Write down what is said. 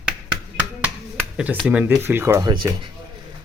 এটা সিমেন্ট দিয়ে ফিল করা হয়েছে।